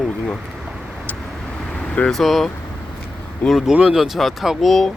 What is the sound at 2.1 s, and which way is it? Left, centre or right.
Speech, centre.